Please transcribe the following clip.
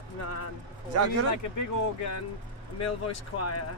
Man. Is that good? Like a big organ, a male voice choir.